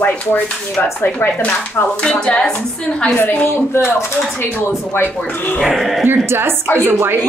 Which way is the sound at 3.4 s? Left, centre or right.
Left.